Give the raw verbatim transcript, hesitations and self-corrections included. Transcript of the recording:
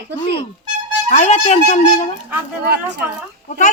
সত্যি? আর টেনশন নিয়ে যাবো। আর দেবেন না কলা? কোথায়?